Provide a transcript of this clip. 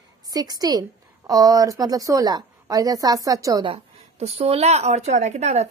16 और मतलब 16 और इधर 7 7 14, तो 16 और 14 कितना होता है?